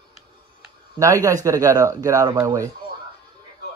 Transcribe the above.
Now you guys gotta get out of my way.